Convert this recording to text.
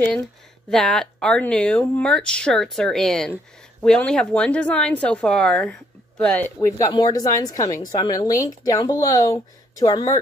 That our new merch shirts are in. We only have one design so far, but we've got more designs coming. So I'm going to link down below to our merch.